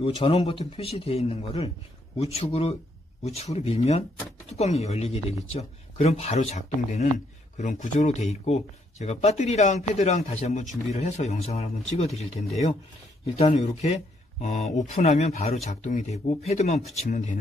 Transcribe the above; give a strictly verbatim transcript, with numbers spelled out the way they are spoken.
요 전원 버튼 표시되어 있는 거를 우측으로 우측으로 밀면 뚜껑이 열리게 되겠죠. 그럼 바로 작동되는 그런 구조로 되어 있고, 제가 배터리랑 패드랑 다시 한번 준비를 해서 영상을 한번 찍어 드릴 텐데요. 일단은 이렇게 어, 오픈하면 바로 작동이 되고 패드만 붙이면 되는.